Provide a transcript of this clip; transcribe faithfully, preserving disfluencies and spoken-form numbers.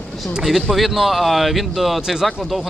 І відповідно а, він до цей заклад довго.